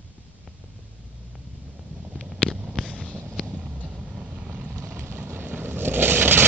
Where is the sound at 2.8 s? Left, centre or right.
Right.